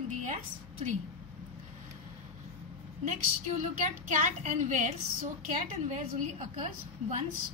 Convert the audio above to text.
D as 3. Next you look at cat and wares. So cat and wares only occurs once.